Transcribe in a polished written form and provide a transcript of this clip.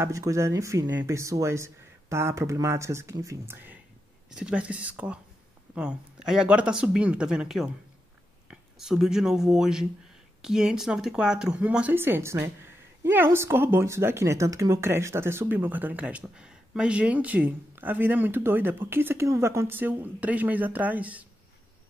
De coisa, enfim, né? Pessoas, pá, problemáticas, enfim. Se eu tivesse esse score, ó. Aí agora tá subindo, tá vendo aqui, ó? Subiu de novo hoje, 594, rumo a 600, né? E é um score bom isso daqui, né? Tanto que meu crédito até subiu, meu cartão de crédito. Mas, gente, a vida é muito doida. Por que isso aqui não aconteceu 3 meses atrás?